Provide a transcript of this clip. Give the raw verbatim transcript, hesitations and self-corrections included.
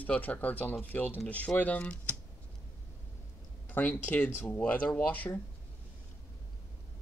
Spell trap cards on the field and destroy them. Prank Kids Weather Washer.